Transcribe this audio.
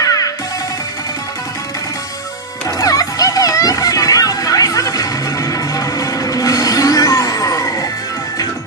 助けて。